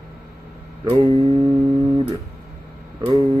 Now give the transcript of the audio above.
Dude. Oh.